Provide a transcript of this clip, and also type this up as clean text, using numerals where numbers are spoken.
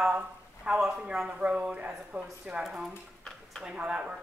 How often you're on the road as opposed to at home? Explain how that works.